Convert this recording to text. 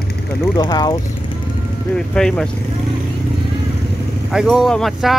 The noodle house, really famous. I go massage.